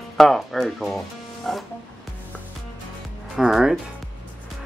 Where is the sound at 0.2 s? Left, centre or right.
Centre.